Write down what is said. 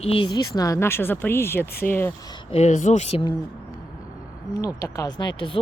І, звісно, наше Запоріжжя — це зовсім, ну, така, знаєте,